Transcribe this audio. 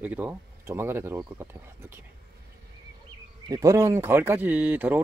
여기도 조만간에 들어올 것 같아요, 느낌이. 이 벌은 가을까지 들어올.